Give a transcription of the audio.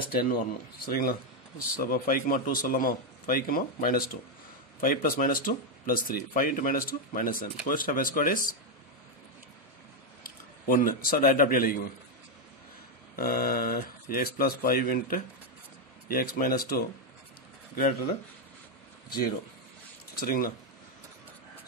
10 வரணும், சரிங்களா? ஸோ அப்போ 5 comma 2 சொல்லலாமா? 5 comma minus 2, 5 plus minus 2 plus 3, 5 into minus 2 minus 10. Coefficient of x squared is 1. So டேரெக்டாக அப்படியே எழுதிக்கோங்க. X plus 5 into x minus 2 greater than 0, சரிங்களா?